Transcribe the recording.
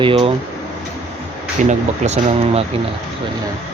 Yung pinagbaklasan ng makina. So ayan.